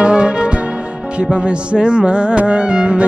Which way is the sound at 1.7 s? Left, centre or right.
Right.